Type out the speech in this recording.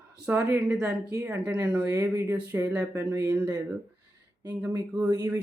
Sorry అండి దానికి, అంటే నేను ఏ వీడియోస్ చేయలేకపోయాను, ఏం లేదు. ఇంకా మీకు ఈ.